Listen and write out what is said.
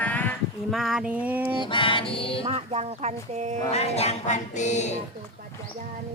อิมานิ อิมานิ มะยัง ภันเต มะยัง ภันเต จตุปัจจยาน